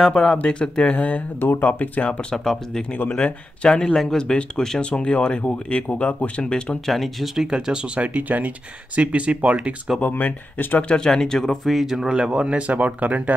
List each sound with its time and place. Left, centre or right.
0.4 s speech: left
1.4 s speech: left
1.7 s speech: left
2.3 s speech: centre; by 6.4 s left
6.4 s speech: left
6.9 s speech: centre
7.3 s speech: centre; by 9.8 s right
10.0 s speech: left
10.8 s speech: left
11.1 s speech: centre
11.6 s speech: centre
12.1 s speech: right
12.6 s speech: right